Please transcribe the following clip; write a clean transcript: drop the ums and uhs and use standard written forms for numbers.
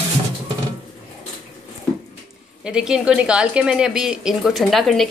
ये देखिए, इनको निकाल के मैंने अभी इनको ठंडा करने।